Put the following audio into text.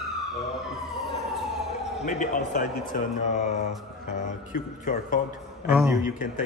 Maybe outside it's an QR code, and you can take.